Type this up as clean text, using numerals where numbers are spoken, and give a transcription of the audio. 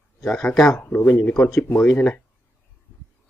Giá khá cao đối với những cái con chip mới như thế này.